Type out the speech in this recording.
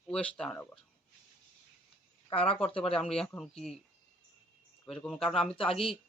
West Taranagar. কারা করতে পারে আমি এখন কি এরকম, কারণ আমি তো আগেই।